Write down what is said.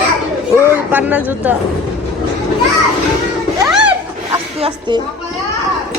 ওই পান্না জুতা। আস্তে আস্তে।